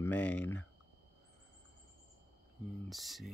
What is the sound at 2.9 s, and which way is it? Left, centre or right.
Speech, centre.